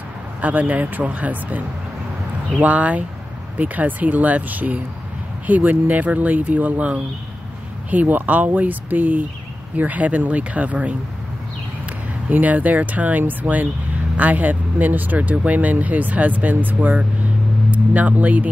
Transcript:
of a natural husband. Why? Because he loves you. He would never leave you alone. He will always be your heavenly covering. You know, there are times when I have ministered to women whose husbands were not leading.